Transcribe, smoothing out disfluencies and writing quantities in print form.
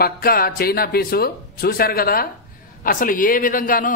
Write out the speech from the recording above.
పక్కా China పీసు చూశారు కదా, అసలు ఏ విధంగానూ.